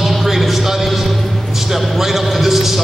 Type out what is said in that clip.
of Creative Studies and step right up to this assignment.